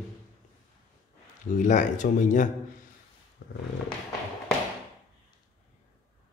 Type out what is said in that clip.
Gửi lại cho mình nhá.